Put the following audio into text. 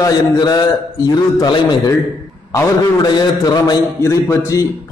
என்கிற இரு தலைமைகள், அவர்களுடைய திறமை, இதை பற்றி.